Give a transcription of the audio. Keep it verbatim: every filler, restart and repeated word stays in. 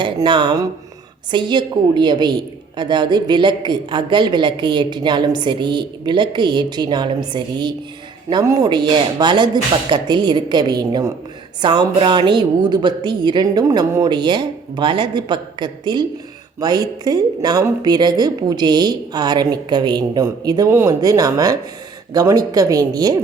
நாம் செய்யக்கூடியவை, அதாவது விளக்கு, அகல் விளக்கு ஏற்றினாலும் சரி, விளக்கு ஏற்றினாலும் சரி, நம்முடைய வலது பக்கத்தில் இருக்க வேண்டும். சாம்பிராணி, ஊதுபத்தி இரண்டும் நம்முடைய வலது பக்கத்தில் வைத்து நாம் பிறகு பூஜையை ஆரம்பிக்க வேண்டும். இதுவும் வந்து நாம் கவனிக்க வேண்டிய.